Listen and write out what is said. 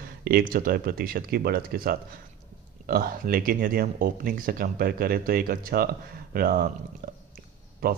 1/4% की बढ़त के साथ। लेकिन यदि हम ओपनिंग से कंपेयर करें तो एक अच्छा।